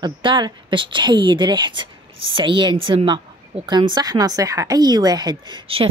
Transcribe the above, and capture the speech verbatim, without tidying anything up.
الدار باش تحيد ريحه السعيان تما. وكنصح نصيحة اي واحد شاف.